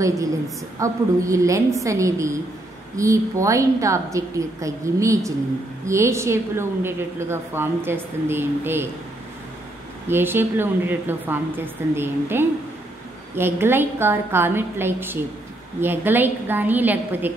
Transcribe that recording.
The lens. అప్పుడు ఈ lens అనేది ఈ పాయింట్ ఆబ్జెక్ట్ యొక్క ఇమేజ్ని ఏ షేప్లో ఉండేటట్లుగా ఫామ్ చేస్తుంది అంటే, ఏ షేప్లో ఉండేటట్లు ఫామ్ చేస్తుంది అంటే egg like or comet like shape. Egg like కానీ లేకపోతే.